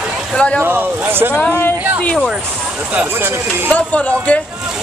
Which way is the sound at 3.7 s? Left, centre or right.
Left.